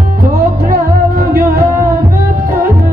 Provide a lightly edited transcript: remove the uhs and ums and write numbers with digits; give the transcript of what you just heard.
Toprağı gömüp.